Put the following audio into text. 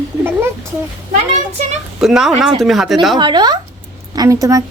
বানাচ্ছে না। নাও নাও, তুমি হাতে দাও। ধরো, আমি তোমাকে।